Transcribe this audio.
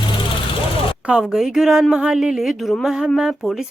Kavgayı gören mahalleli durumu hemen polis